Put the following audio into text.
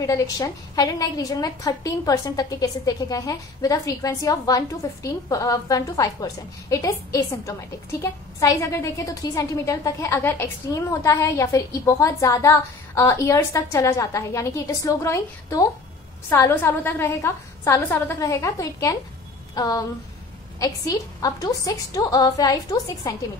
Predilection head and neck region में 13% तक के केसेस देखे गए हैं with a frequency of 1 to 15, 1 to 5%। It is asymptomatic. ठीक है, साइज अगर देखें तो 3 सेंटीमीटर तक है। अगर एक्सट्रीम होता है या फिर बहुत ज्यादा ईयर्स तक चला जाता है, यानी कि it is slow growing, तो सालों सालों तक रहेगा, सालों सालों तक रहेगा, तो it can exceed up to 5 to 6 centimeter।